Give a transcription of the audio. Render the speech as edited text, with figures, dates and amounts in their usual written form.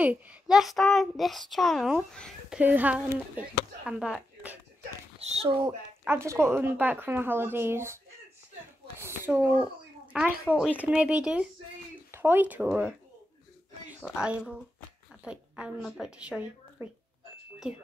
This time, this channel, Pooham, I'm back. So I've just got back from my holidays. So I thought we could maybe do toy tour. So I'm about to show you. 3, 2.